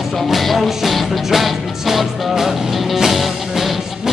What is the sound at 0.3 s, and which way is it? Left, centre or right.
Music, centre.